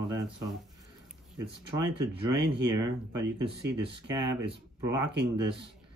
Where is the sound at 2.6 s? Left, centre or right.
Centre.